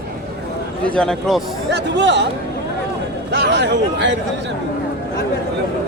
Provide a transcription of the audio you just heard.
ফ্রিজিয়ানের cross.